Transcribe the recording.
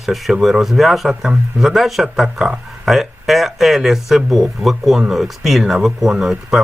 Що ви розв'яжете. Задача така. Еліс і Боб спільно виконують.